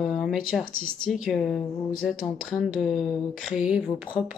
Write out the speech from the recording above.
En métier artistique, vous êtes en train de créer vos propres